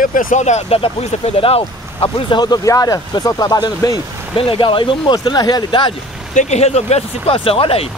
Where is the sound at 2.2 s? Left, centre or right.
Left.